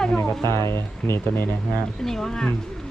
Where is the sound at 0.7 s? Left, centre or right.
Left.